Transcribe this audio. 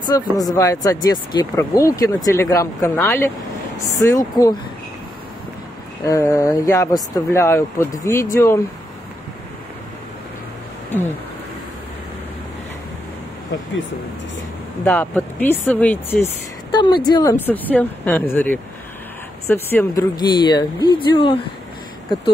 Называется «Одесские прогулки» на телеграм-канале. Ссылку я выставляю под видео. Подписывайтесь. Да, подписывайтесь. Там мы делаем совсем, совсем другие видео, которые